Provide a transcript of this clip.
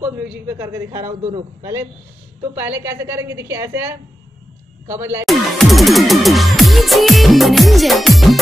Music पे करके दिखा रहा हूँ दोनों को। पहले कैसे करेंगे, देखिए ऐसे है कमर लाइट। DJ Mananjay.